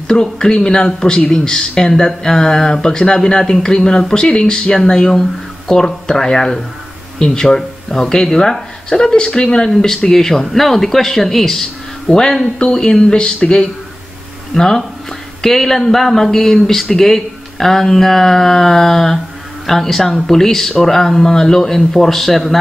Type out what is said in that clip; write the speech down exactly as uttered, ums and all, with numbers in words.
Through criminal proceedings. And that uh, pag sinabi natin criminal proceedings, yan na yung court trial in short. Okay, di ba? So that is criminal investigation. Now, the question is, when to investigate? No? Kailan ba mag-i-investigate ang uh, ang isang pulis or ang mga law enforcer?